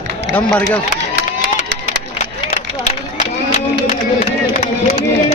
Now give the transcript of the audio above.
दम भर गया।